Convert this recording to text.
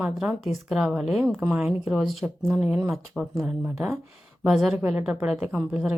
మాత్రం తీసుకురావాలి. ఇంకా మా ఆయనకి రోజు చెప్తున్నాను కానీ మర్చిపోతున్నారు అనమాట. బజార్కి వెళ్ళేటప్పుడు అయితే కంపల్సరీ.